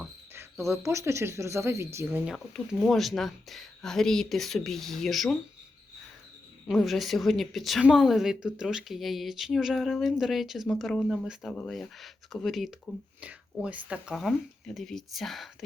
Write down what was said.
Новою поштою через грузове відділення. Тут можна гріти собі їжу. Ми вже сьогодні підшамалили, тут трошки яєчню жарили, до речі, з макаронами ставила я сковорідку. Ось така, дивіться.